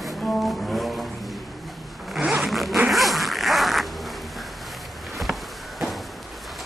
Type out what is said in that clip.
No.